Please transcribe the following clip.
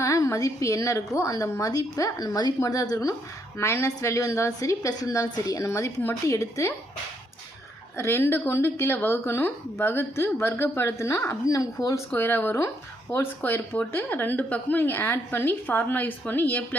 மதிப்பு என்ன இருக்கோ அந்த மதிப்பை, அந்த மதிப்பு மட்டும் தான் எடுத்துக்கணும். மைனஸ் வேல்யூ இருந்தாலும் சரி, ப்ளஸ் இருந்தாலும் சரி, அந்த மதிப்பு மட்டும் எடுத்து ரெண்டு கொண்டு கீழே வகுக்கணும். வகுத்து வர்க்கப்படுத்தினா அப்படின்னு நமக்கு ஹோல் ஸ்கொயராக வரும். ஹோல் ஸ்கொயர் போட்டு ரெண்டு பக்கமும் நீங்கள் ஆட் பண்ணி ஃபார்முலா யூஸ் பண்ணி ஏ.